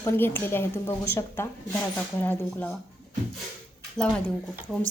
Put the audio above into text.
पण घेतलेले आहे, तुम्ही बघू शकता. धरा काकू, हळदी कुंकू लावा, लावा हळदी कुंकू. ओम.